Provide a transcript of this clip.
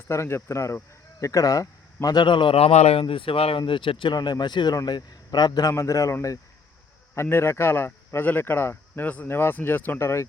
చేస్తారని చెప్తున్నారు. ఇక్కడ మందడంలో రామాలయం ఉంది, శివాలయం ఉంది, చర్చిలు ఉన్నాయి, మసీదులు ఉన్నాయి, ప్రార్థనా మందిరాలు ఉన్నాయి. అన్ని రకాల ప్రజలు ఇక్కడ నివాసం చేస్తుంటారు.